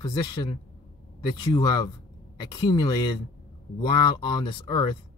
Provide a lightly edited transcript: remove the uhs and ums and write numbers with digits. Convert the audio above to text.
Position that you have accumulated while on this earth.